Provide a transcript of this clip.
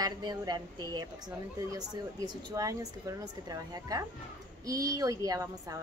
Durante aproximadamente 18 años que fueron los que trabajé acá, y hoy día vamos a